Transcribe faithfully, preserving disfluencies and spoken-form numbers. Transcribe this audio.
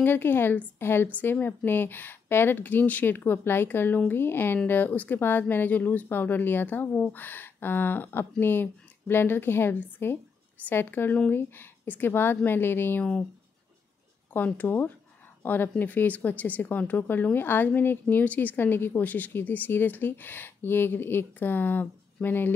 Finger के help help से मैं अपने parrot green shade को अप्लाई कर लूँगी। एंड उसके बाद मैंने जो लूज़ पाउडर लिया था वो आ, अपने ब्लेंडर के हेल्प से सेट कर लूँगी। इसके बाद मैं ले रही हूँ कॉन्टोर और अपने फेस को अच्छे से कॉन्टोर कर लूँगी। आज मैंने एक न्यू चीज़ करने की कोशिश की थी, सीरियसली ये एक, एक आ, मैंने।